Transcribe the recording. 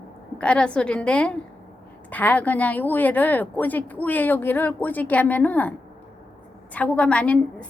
까라솔인데 다 그냥 위에 여기를 꼬집게 하면은 자구가 많이.